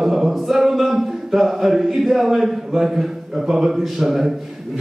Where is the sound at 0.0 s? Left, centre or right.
Centre.